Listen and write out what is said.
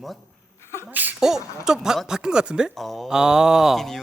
좀 바뀐 것 같은데? 아.